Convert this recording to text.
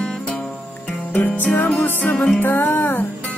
Berjemur sebentar.